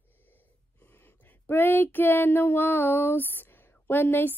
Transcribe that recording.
Breaking the walls when they